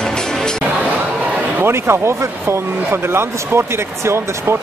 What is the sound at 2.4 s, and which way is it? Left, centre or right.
Speech, right.